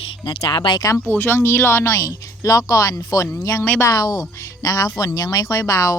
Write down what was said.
นะจ๊ะใบก้ามปูช่วงนี้รอหน่อย รอก่อนฝนยังไม่เบานะคะ ฝนยังไม่ค่อยเบา